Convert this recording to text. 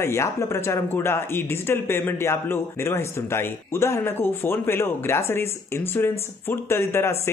యాప్ల ప్రచారం కూడా ఈ డిజిటల్ పేమెంట్ యాప్లు నిర్వహిస్తుంటాయి. ఉదాహరణకు ఫోన్ పేలో groceries, insurance, food తదితర.